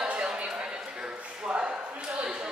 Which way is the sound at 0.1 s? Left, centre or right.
Right.